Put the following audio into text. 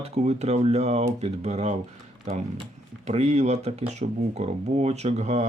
Витравляв, підбирав там прилад такий, щоб був, коробочок гарний.